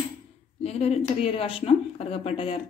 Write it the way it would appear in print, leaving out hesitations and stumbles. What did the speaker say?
അല്ലെങ്കിൽ ഒരു ചെറിയൊരു കഷ്ണം കറുകപ്പട്ട ചേർത്ത്.